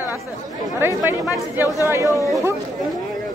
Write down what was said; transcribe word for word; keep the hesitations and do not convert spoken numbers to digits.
ओरैबायदि मानसि जेव जेव आयौ।